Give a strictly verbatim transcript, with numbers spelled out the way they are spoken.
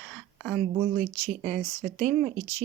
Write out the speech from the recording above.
Були святими і.